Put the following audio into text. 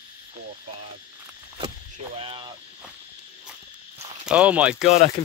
4 or 5. Chill out. Oh my god, I can